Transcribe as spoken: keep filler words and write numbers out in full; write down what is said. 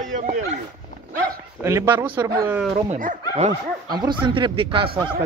În limba rusă, română. A? Am vrut să întreb de casa asta.